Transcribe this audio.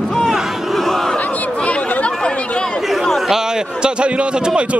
아니, 뒤에 계단 걸리게. 아, 예. 자, 일어나서 좀만 이쪽으로.